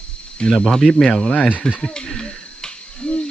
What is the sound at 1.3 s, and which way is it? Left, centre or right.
Speech, left.